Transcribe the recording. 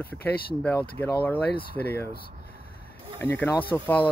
Notification bell to get all our latest videos. And you can also follow